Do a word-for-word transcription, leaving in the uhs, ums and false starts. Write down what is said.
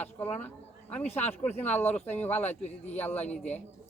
চাষ করলো না, আমি চাষ করছি না, আল্লাহর রাস্তায় আমি ভালাই তুই দিই, আল্লাহ নি দেয়।